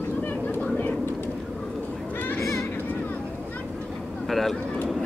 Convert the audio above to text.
Her er.